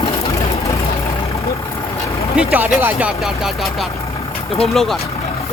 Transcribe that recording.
พี่จอดดีกว่าจอดจอดจอดจอดจอดเดี๋ยวผมลงก่อน